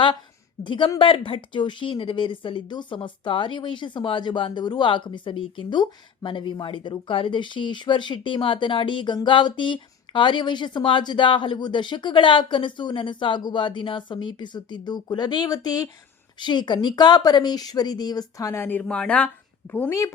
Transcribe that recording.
ದಿಗಂಬರ್ ಭಟ್ ಜೋಶಿ ನೆರವೇರಿಸಲಿದ್ದು, ಸಮಸ್ತ ಆರ್ಯವೈಶ್ಯ ಸಮಾಜ ಬಾಂಧವರು ಆಗಮಿಸಬೇಕೆಂದು ಮನವಿ ಮಾಡಿದರು. ಕಾರ್ಯದರ್ಶಿ ಈಶ್ವರ್ ಶೆಟ್ಟಿ ಮಾತನಾಡಿ, ಗಂಗಾವತಿ ಆರ್ಯವೈಶ್ಯ ಸಮಾಜದ ಹಲವು ದಶಕಗಳ ಕನಸು ನನಸಾಗುವ ದಿನ ಸಮೀಪಿಸುತ್ತಿದ್ದು, ಕುಲದೇವತೆ ಶ್ರೀ ಕನ್ನಿಕಾ ಪರಮೇಶ್ವರಿ ದೇವಸ್ಥಾನ ನಿರ್ಮಾಣ ಭೂಮಿ.